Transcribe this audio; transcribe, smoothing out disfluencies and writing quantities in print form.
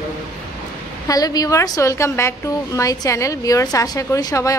Hello viewers, welcome back to my channel. Viewers, আশা করি সবাই